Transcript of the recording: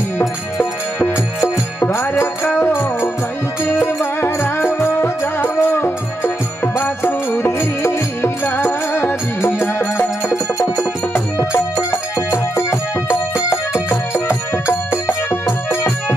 द्वारका ओ माई जी मारा वो जावो बांसुरी लाजिया।